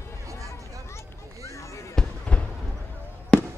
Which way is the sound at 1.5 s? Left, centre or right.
Left.